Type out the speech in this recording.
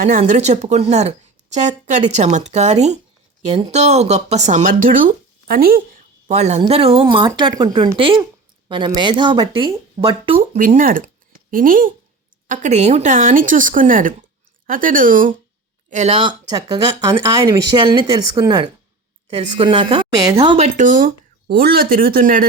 అని అందరూ చెప్పుకుంటున్నారు. చక్కటి చమత్కారి, ఎంతో గొప్ప సమర్థుడు అని వాళ్ళందరూ మాట్లాడుకుంటుంటే మన మేధావి భట్టు విన్నాడు. విని అక్కడ ఏమిటా అని చూసుకున్నాడు. అతడు ఎలా చక్కగా ఆయన విషయాలన్నీ తెలుసుకున్నాడు. తెలుసుకున్నాక మేధావి భట్టు ఊళ్ళో తిరుగుతున్నాడు.